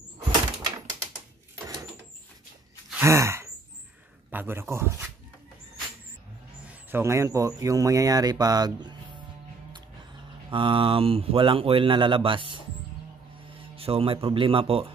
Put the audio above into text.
Pagod ako. So ngayon po, yung mangyayari pag walang oil na lalabas, so may problema po.